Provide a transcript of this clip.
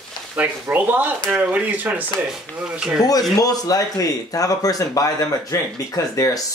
Like robot? Or what are you trying to say? I don't understand. Who is most likely to have a person buy them a drink because they're